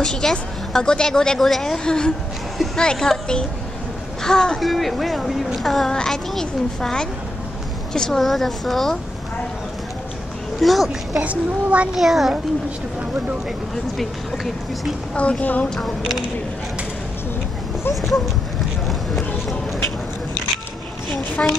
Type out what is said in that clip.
She just go there, go there, go there. Not that kind of thing. Huh. Wait, wait, where are we? I think it's in front. Just follow the flow. Look, there's no one here. Connecting bridge to Flower Dome at Gardens Bay. Okay, you see, we found our own way. Okay, let's go. Okay, find.